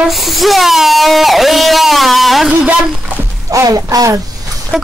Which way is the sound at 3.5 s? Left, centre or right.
Right.